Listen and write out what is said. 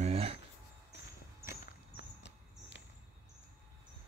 Yeah.